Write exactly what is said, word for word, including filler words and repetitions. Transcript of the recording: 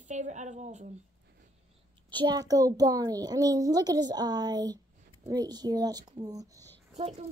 Favorite out of all of them. Jack-O-Bonnie. I mean, look at his eye right here. That's cool. It's like.